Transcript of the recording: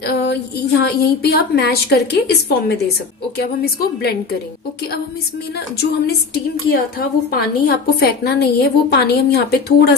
यहाँ यहीं पे आप मैश करके इस फॉर्म में दे सकते हो। ओके, अब हम इसको ब्लेंड करेंगे। ओके, अब हम इसमें ना जो हमने स्टीम किया था वो पानी आपको फेंकना नहीं है, वो पानी हम यहाँ पे थोड़ा